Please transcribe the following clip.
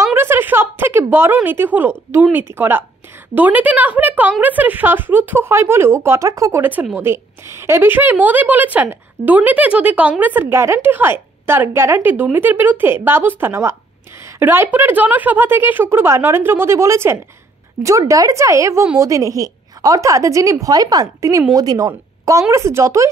কংগ্রেসের সব থেকে বড় নীতি হলো দুর্নীতি করা। দুর্নীতি না হলে কংগ্রেসের শ্বাসরুদ্ধ হয় বলেও কটাক্ষ করেছেন মোদী। এ বিষয়ে মোদী বলেছেন, দুর্নীতি যদি কংগ্রেসের গ্যারান্টি হয়, তার গ্যারান্টি দুর্নীতির বিরুদ্ধে ব্যবস্থা নেওয়া। রায়পুরের জনসভা থেকে শুক্রবার নরেন্দ্র মোদী বলেছেন, জো ডর যায় ও মোদি নেহি, অর্থাৎ যিনি ভয় পান তিনি মোদী নন। কংগ্রেস যতই